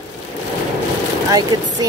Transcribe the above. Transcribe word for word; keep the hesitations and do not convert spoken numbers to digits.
I could see.